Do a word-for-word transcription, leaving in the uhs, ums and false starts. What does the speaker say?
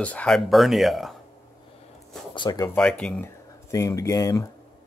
This is Hibernia. Looks like a Viking themed game.